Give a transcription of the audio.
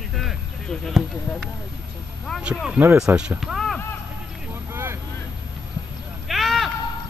Však nevie sa ešte.